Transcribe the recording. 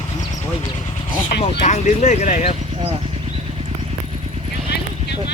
โอ้ย มองกลางดึงเลยก็ได้ครับ เออ